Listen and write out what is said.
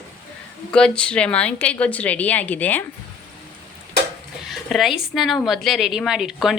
ಮಾವಿನಕಾಯಿ ಗೊಜ್ಜು ರೆಡಿಯಾಗಿದೆ. ರೈಸ್ನ ನಾವು ಮೊದಲೇ ರೆಡಿ ಮಾಡಿ.